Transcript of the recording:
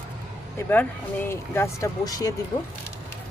এবার আমি গাছটা বসিয়ে দিব।